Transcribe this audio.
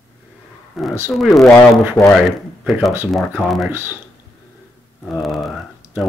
So it'll be a while before I pick up some more comics. Don't